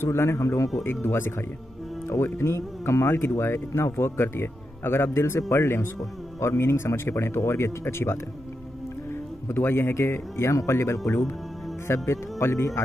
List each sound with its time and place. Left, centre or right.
0.0 s speech: left
1.0 s speech: left
10.5 s speech: left
11.9 s speech: left